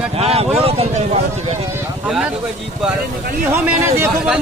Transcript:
हाँ, बोलो, कल बात बैठे थे। हमने हो, मैंने देखो।